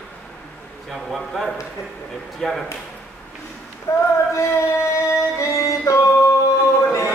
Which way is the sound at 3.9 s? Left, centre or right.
Left.